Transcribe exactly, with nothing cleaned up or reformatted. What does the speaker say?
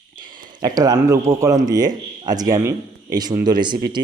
একটা রান্নার উপকরণ দিয়ে আজকে আমি এই সুন্দর রেসিপিটি।